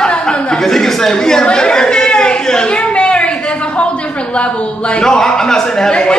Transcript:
No. Because he can say, we When you're married, there's a whole different level. Like, no, I'm not saying it happened while